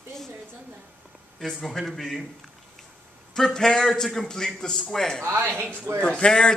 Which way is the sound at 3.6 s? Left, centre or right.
Centre.